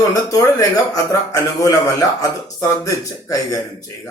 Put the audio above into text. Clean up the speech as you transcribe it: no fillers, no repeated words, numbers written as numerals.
അതുകൊണ്ട് തൊഴിൽ രംഗം അത്ര അനുകൂലമല്ല, അത് ശ്രദ്ധിച്ച് കൈകാര്യം ചെയ്യുക.